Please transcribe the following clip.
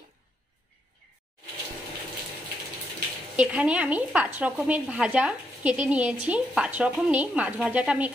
এখানে আমি 5 রকমের ভাজা কেটে নিয়েছি, 5 রকম নেই, মাছ ভাজাটা আমি।